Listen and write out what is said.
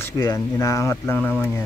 Ko yan, inaangat lang naman yan.